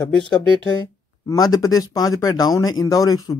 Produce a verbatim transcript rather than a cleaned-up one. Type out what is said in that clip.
छब्बीस का अपडेट है। मध्य प्रदेश पाँच रुपये डाउन है। इंदौर एक सौ।